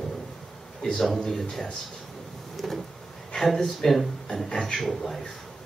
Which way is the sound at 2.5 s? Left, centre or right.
Centre.